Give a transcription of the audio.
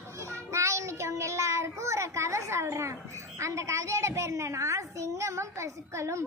நான் இன்னைக்கு உங்க எல்லாருக்கும் ஒரு கதை சொல்றேன். அந்த கதையோட பேர் என்னன்னா சிங்கமும் பசுக்களும்.